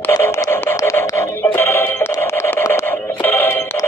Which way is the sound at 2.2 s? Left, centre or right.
Left.